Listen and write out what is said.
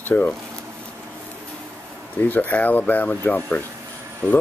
Too. These are Alabama jumpers.